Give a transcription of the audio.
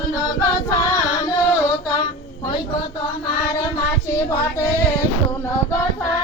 গো সনকা, হই গো তোমার মাসি বটে, শুনো গো।